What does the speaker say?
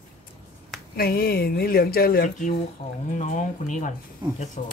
นี่เหลืองเจอเหลือง skill ของน้องคนนี้ก่อนจะโซ